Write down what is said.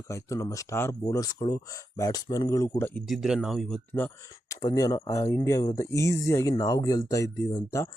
ನಮ್ಮ ಸ್ಟಾರ್ ಬೌಲರ್ಸ್ಗಳು, ಬ್ಯಾಟ್ಸ್ಮನ್ಗಳು ಕೂಡ ಇದ್ದಿದ್ದರೆ ನಾವು ಇವತ್ತಿನ ಪಂದ್ಯನ ಇಂಡಿಯಾ ವಿರುದ್ಧ ಈಸಿಯಾಗಿ ನಾವು ಗೆಲ್ತಾ ಇದ್ದೀವಿ ಅಂತ.